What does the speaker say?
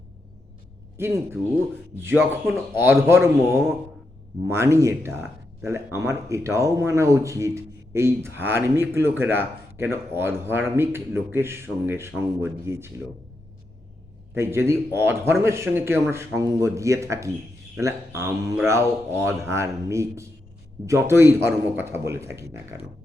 কিন্তু যখন অধর্ম মানি এটা, তাহলে আমার এটাও মানা উচিত এই ধার্মিক লোকেরা কেন অধার্মিক লোকের সঙ্গে সঙ্গ দিয়েছিল। তাই যদি অধর্মের সঙ্গে কেউ আমরা সঙ্গ দিয়ে থাকি, তাহলে আমরাও অধার্মিক, যতই ধর্ম কথা বলে থাকি না কেন।